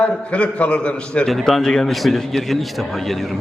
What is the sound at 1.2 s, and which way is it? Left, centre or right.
A man's voice, centre.